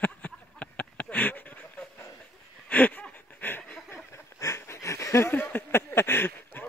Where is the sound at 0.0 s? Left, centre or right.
Left.